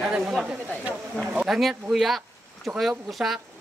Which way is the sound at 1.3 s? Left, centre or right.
Centre.